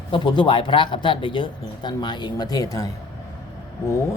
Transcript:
ก็ผมถวายพระกับท่านไปเยอะท่านมาเองมาเทศไทย โอ้